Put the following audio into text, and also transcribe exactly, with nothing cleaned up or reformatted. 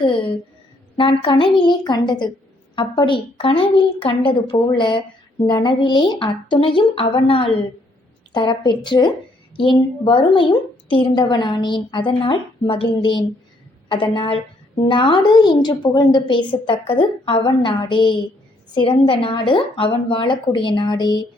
நான் கனவிலே கண்டது. அப்படி கனவில் கண்டது போல நனவிலே அத்துணையும் அவனால் தரப்பெற்று என் வறுமையும் தீர்ந்தவனானேன். அதனால் மகிழ்ந்தேன். அதனால் நாடு என்று புகழ்ந்து பேசத்தக்கது அவன் நாடே. சிறந்த நாடு அவன் வாழக்கூடிய நாடே.